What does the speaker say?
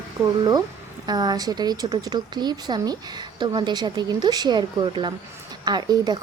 করলো, সেটারই ছোট ছোট ক্লিপস আমি তোমাদের সাথে কিন্তু শেয়ার করলাম। আর এই দেখো।